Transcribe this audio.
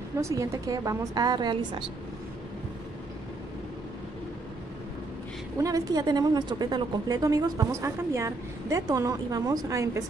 Lo siguiente que vamos a realizar. Una vez que ya tenemos nuestro pétalo completo, amigos, vamos a cambiar de tono y vamos a empezar.